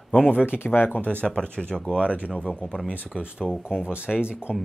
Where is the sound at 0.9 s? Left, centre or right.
Left.